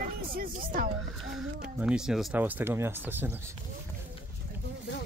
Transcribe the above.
Nic nie zostało. No nic nie zostało z tego miasta, synuś.